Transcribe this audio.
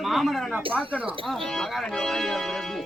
மாமனாரை நான் பார்க்கணும். மகாராணி உட்கார்ந்து.